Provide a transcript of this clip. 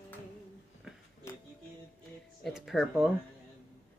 It's purple.